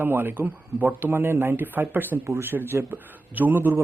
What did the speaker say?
আসসালামু আলাইকুম। বর্তমানে 95% পুরুষের যে যৌন দুর্বলতা।